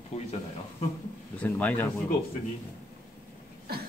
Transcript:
보이잖아요. 요새는 많이 잘 수가 보여. 없으니.